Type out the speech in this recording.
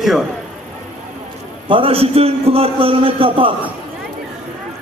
Gerekiyor. Paraşütün kulaklarını kapat.